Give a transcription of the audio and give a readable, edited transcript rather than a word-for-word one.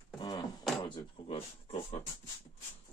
Vajadzētu kaut kādu.